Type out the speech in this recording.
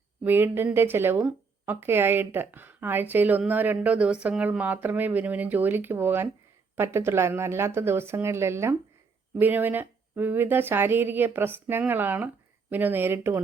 വീടിന്റെ ചിലവും ഒക്കെയായിട്ട് ആഴ്ചയിൽ ഒന്നോ രണ്ടോ ദിവസങ്ങൾ മാത്രമേ ബിനുവിന് ജോലിക്ക് പോകാൻ പറ്റത്തുള്ളായിരുന്നു. അല്ലാത്ത ദിവസങ്ങളിലെല്ലാം ബിനുവിന് വിവിധ ശാരീരിക പ്രശ്നങ്ങളാണ് ബിനു നേരിട്ട്.